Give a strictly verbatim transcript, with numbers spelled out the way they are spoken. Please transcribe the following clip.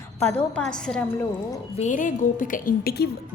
పదో పాసురంలో వేరే గోపిక ఇంటికి.